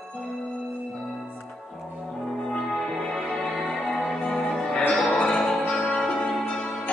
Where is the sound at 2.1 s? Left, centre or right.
Centre.